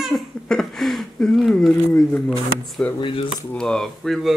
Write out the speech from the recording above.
These are literally the moments that we just love. We love.